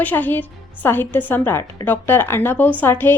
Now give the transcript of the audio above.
शाहीर साहित्य सम्राट डॉक्टर अण्णाभाऊ साठे.